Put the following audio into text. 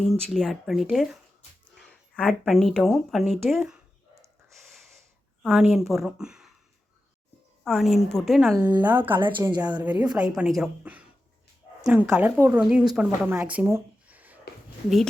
Green chilli add பண்ணிட்டோம். பண்ணிவிட்டு onion போடுறோம். ஆனியன் போட்டு நல்லா கலர் சேஞ்ச் ஆகிற வரையும் ஃப்ரை பண்ணிக்கிறோம். நாங்கள் கலர் பவுட்ரு வந்து யூஸ் பண்ண மாட்டோம் மேக்ஸிமம். வீட்டில்.